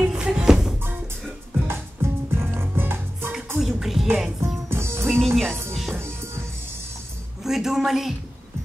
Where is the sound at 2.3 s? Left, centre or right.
Right.